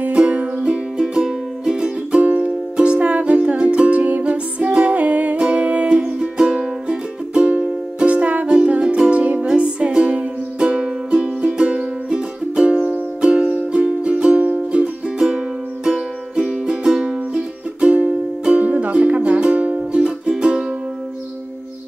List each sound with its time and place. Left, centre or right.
0.1 s music: right
0.6 s music: centre
7.5 s music: right
20.0 s music: centre